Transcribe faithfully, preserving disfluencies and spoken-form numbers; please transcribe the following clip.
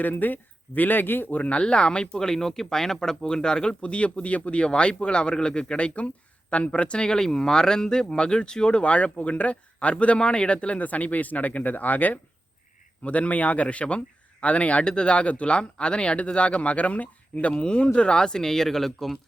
இருந்து விலகி ஒரு நல்ல அமைப்புகளை நோக்கி பயணப்பட போகின்றார்கள். புதிய புதிய புதிய வாய்ப்புகள் அவர்களுக்கு கிடைக்கும். தன் பிரச்சனைகளை மறந்து மகிழ்ச்சியோடு வாழப்போகின்ற அற்புதமான இடத்துல இந்த சனி பயிற்சி நடக்கின்றது. ஆக முதன்மையாக ரிஷபம், அதனை அடுத்ததாக துலாம், அதனை அடுத்ததாக மகரம்னு இந்த மூன்று ராசி நேயர்களுக்கும்.